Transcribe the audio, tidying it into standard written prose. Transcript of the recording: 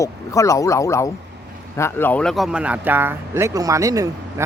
เขาเหลาเหลาเหลา นะเหลาแล้วก็มันอาจจะเล็กลงมานิดนึงนะ